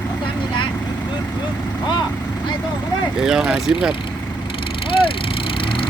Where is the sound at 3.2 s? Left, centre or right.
Centre.